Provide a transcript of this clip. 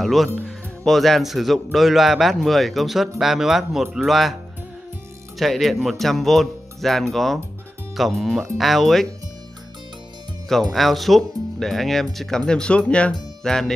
Luôn. Bộ dàn sử dụng đôi loa bass 10 công suất 30W một loa, chạy điện 100V. Dàn có cổng AUX, cổng out sub để anh em cắm thêm sub nhé. Dàn.